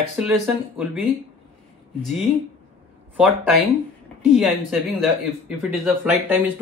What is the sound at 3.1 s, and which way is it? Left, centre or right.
Speech, centre.